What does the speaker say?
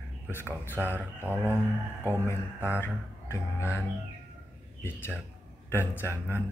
Gus Kautsar, tolong komentar dengan bijak dan jangan